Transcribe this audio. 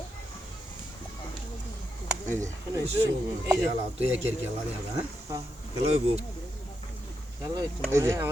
এই যে। খেলা তো একের খেলা দেখা যায়, হ্যাঁ? খেলা হইব। এই যে।